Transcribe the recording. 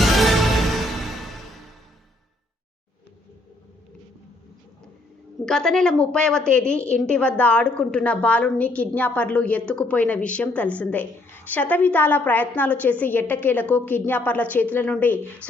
గత నెల 30వ తేదీ ఇంటి వద్ద ఆడుకుంటున్న బాలుణ్ణి కిడ్నాపర్లు ఎత్తుకుపోయిన విషయం తెలిసిందే. శతవిధాల ప్రయత్నాలు చేసి ఎట్టకేలకు కిడ్నాపర్ల చేతుల నుండి.